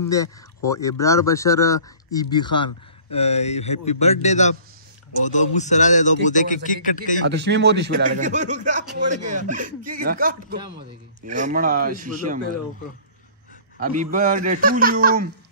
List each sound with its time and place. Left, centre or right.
0.7 s a man's voice: centre
7.2 s speech: right
14.1 s speech: centre